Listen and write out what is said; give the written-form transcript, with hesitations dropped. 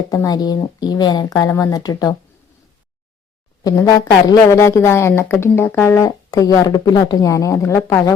മാതിരിയായിരുന്നു ഈ വേനൽക്കാലം വന്നിട്ടോ. പിന്നെ ഇതാ കറി ലെവലാക്കി ഇതാ എണ്ണക്കടി ഉണ്ടാക്കാനുള്ള തയ്യാറെടുപ്പിലാട്ടോ ഞാൻ. അതിനുള്ള പഴം.